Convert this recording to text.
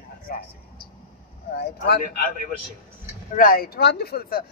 Right. I've ever seen. Right, wonderful, sir.